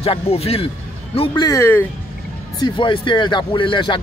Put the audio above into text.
Jack Beauvil. Nou bliye ti voice Theriel t ap woule lè Jacques.